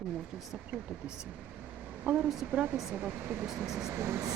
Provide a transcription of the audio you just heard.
Можна заплутатися. Але розібратися в автобусній системі.